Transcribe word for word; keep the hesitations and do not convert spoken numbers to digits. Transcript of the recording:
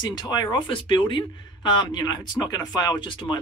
Entire office building. Um, you know, it's not gonna fail just to my